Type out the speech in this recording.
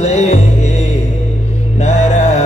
Not.